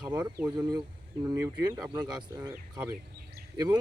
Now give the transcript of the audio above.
খাবার, প্রয়োজনীয় নিউট্রিয়েন্ট আপনার গাছ খাবে। এবং।